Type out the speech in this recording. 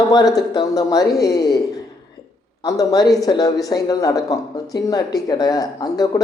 வியாபாரத்துக்கு தகுந்த மாதிரி அந்த மாதிரி சில விஷயங்கள் நடக்கும். சின்ன டீ கடை அங்கே கூட.